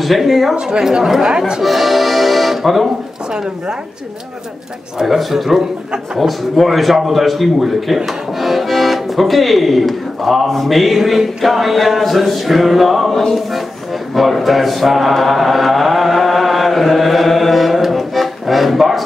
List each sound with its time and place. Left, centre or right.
0.2 s speech: centre
0.6 s a woman's voice: right
1.6 s accordion: centre
5.0 s speech: centre
14.1 s chant: centre